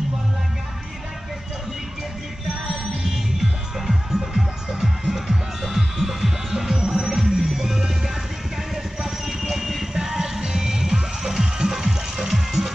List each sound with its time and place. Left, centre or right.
2.4 s music: centre
9.0 s clip-clop: centre
9.9 s music: centre
12.3 s music: centre